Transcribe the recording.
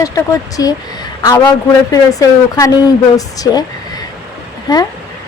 চেষ্টা করছি, আবার ঘুরে ফিরে সেই ওখানেই বসছে। হ্যাঁ।